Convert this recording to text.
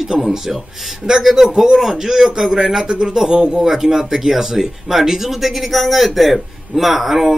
と思うんですよ。だけど、ここの14日ぐらいになってくると方向が決まってきやすい。まあ、リズム的に考えて、まあ、